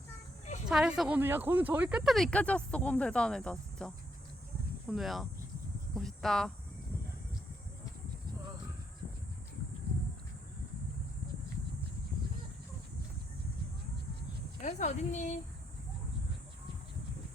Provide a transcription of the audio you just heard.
잘했어, 건우야. 건우 저기 끝에도 여기까지 왔어. 건우 대단해, 나 진짜. 건우야, 멋있다. 연서 어딨니?